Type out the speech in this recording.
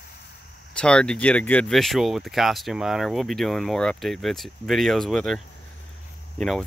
It's hard to get a good visual with the costume on her. We'll be doing more update videos with her, you know, with